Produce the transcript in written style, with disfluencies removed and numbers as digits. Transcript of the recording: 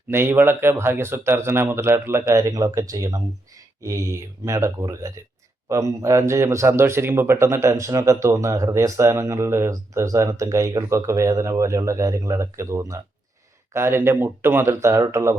നെയ്വിളക്ക്, ഭാഗ്യസുക്താർച്ചന മുതലായിട്ടുള്ള കാര്യങ്ങളൊക്കെ ചെയ്യണം ഈ മേടക്കൂറുകാർ. അപ്പം സന്തോഷിച്ചിരിക്കുമ്പോൾ പെട്ടെന്ന് ടെൻഷനൊക്കെ തോന്നുക, ഹൃദയസ്ഥാനങ്ങളിൽ സ്ഥാനത്തും കൈകൾക്കൊക്കെ വേദന പോലെയുള്ള കാര്യങ്ങളടക്കം തോന്നുക, കാലിന്റെ മുട്ട് മുതൽ താഴോട്ടുള്ള.